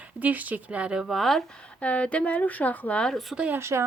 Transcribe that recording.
Dişçikləri var. Deməli uşaqlar, suda yaşayan